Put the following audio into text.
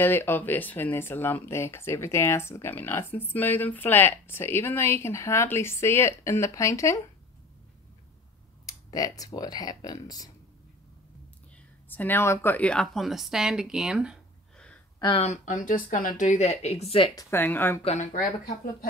Really obvious when there's a lump there because everything else is going to be nice and smooth and flat. So even though you can hardly see it in the painting, that's what happens. So now I've got you up on the stand again. I'm just going to do that exact thing. I'm going to grab a couple of